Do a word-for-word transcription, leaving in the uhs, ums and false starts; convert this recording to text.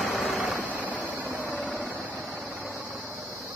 (no speech)